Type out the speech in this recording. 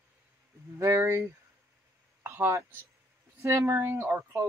Very hot, simmering or close.